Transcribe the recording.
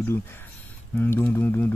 dung dung dung dung.